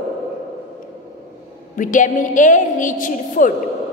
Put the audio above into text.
Vitamin A rich food.